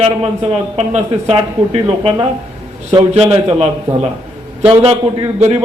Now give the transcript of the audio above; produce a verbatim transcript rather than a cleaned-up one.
माणसांना पन्नास ते साठ कोटी लोकांना शौचालयाचा लाभ झाला. चौदा कोटी गरीब.